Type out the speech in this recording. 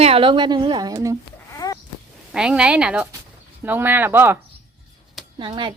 แม่เอาลงแป๊บนึงลูกแป๊บนึง ไปทางไหนน่ะลูก ลงมาละบ่ นั่งได้